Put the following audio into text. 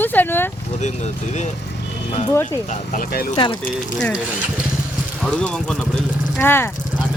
చూసాను. ఉదయం ఇది బోటి. తలకాయలు బోటి ఇవన్నీ చేయడానికి అడుగు అనుకున్నప్పుడు వెళ్ళి. ఆ.